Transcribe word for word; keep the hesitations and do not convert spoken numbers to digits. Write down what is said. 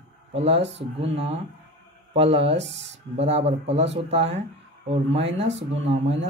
Plus गुना plus बराबर plus होता है और माइनस गुना माइनस।